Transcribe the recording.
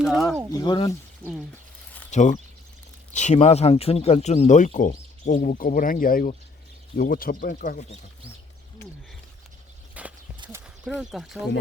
자, 이거는 저 치마 상추니까 좀 넓고 꼬불꼬불한 게 아니고 요거 첫 번째 거하고 똑같아. 그러니까 저기.